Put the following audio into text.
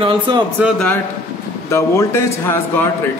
Also observe that the voltage has got reduced.